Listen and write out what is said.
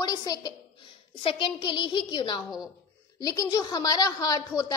थोड़े सेकंड के लिए ही क्यों ना हो, लेकिन जो हमारा हार्ट होता।